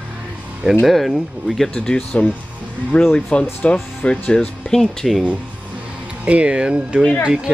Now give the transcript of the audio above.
And then we get to do some really fun stuff, which is painting and doing